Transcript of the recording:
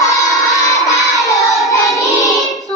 लोचनी.